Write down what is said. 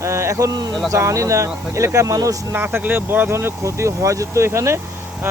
এখন জানি না, এলাকার মানুষ না থাকলে বড় ধরনের ক্ষতি হওয়া যেত এখানে।